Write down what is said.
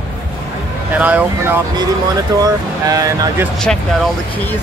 And I open up MIDI monitor and I just check that all the keys